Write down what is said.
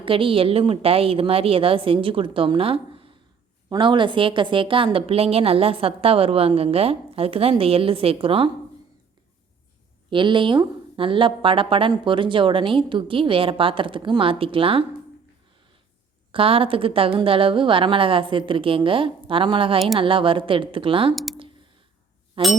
அடிக்கடி எள்ளு மிட்டாய் இது மாதிரி ஏதாவது செஞ்சு கொடுத்தோம்னா உணவில் சேர்க்க சேர்க்க அந்த பிள்ளைங்க நல்லா சத்தாக வருவாங்கங்க. அதுக்கு தான் இந்த எள்ளு சேர்க்குறோம். எள்ளையும் நல்லா படபடன்னு பொரிஞ்ச உடனே தூக்கி வேறு பாத்திரத்துக்கு மாற்றிக்கலாம். காரத்துக்கு தகுந்த அளவு வரமிளகாய் சேர்த்துருக்கேங்க. வரமிளகாயும் நல்லா வறுத்து எடுத்துக்கலாம்.